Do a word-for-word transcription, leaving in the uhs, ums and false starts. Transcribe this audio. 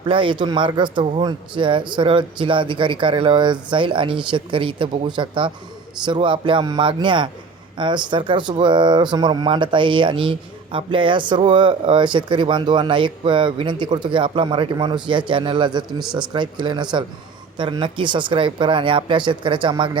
आपल्या येथून मार्गस्थ होऊन च- सरळ जिल्हाधिकारी कार्यालयात जाईल आणि शेतकरी इथं बघू शकता सर्व आपल्या मागण्या अ, सरकारसोबत समोर मांडत आहे. आणि आपल्या या सर्व अ, शेतकरी बांधवांना एक अ, विनंती करतो की आपला मराठी माणूस या चॅनलला जर तुम्ही सबस्क्राईब केलं नसेल तर नक्की सबस्क्राईब करा आणि आपल्या शेतकऱ्याच्या मागण्या.